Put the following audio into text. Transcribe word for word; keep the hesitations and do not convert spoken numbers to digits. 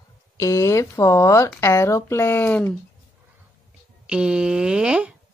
A for aeroplane. A.